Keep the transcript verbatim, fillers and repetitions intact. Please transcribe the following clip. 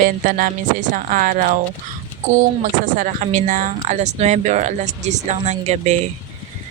Benta namin sa isang araw kung magsasara kami ng alas nuwebe or alas diyes lang ng gabi.